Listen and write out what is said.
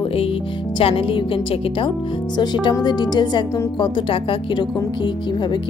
এই চ্যানেলে, you can check it out. So সেটার মধ্যে ডিটেলস একদম কত টাকা, কীরকম কী, কীভাবে কী।